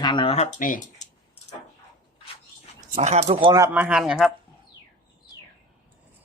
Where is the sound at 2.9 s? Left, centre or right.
Right; by 4.3 s centre.